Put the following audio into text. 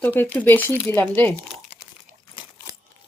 তোকে একটু বেশি দিলাম রে।